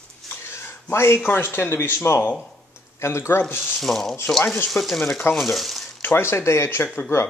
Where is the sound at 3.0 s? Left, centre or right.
Left.